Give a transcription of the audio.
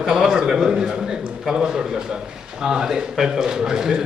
కలవర్ road కట్టాలి, కలవర్ road కట్టాలి. అదే. Five colour road అయితే.